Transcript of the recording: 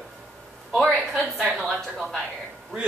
Or it could start an electrical fire.